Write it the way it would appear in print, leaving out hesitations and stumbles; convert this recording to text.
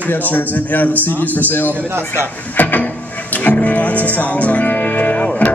We have shirts and we have CDs for sale. Lots of songs on.